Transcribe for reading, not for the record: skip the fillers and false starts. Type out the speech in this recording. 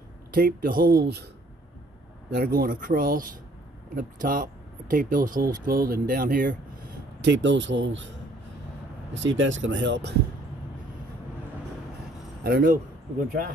Tape the holes that are going across and up top. Tape those holes closed, and down here, tape those holes. Let's see if that's going to help. I don't know. We're going to try.